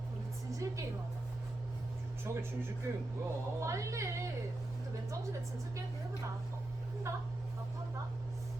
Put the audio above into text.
우리 진실 게임 하자. 유치하게 진실 게임 뭐야? 빨리. 근데 맨정신에 진실 게임 해보자. 한다? 나도 한다.